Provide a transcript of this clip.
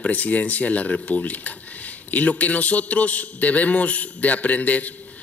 Presidencia de la República. Y lo que nosotros debemos de aprender.